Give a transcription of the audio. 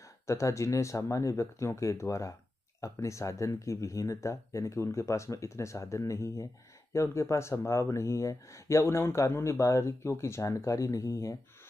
तथा जिन्हें सामान्य व्यक्तियों के द्वारा अपनी साधन की विहीनता, यानी कि उनके पास में इतने साधन नहीं है या उनके पास संभाव नहीं है या उन्हें उन कानूनी बारीकियों की जानकारी नहीं है।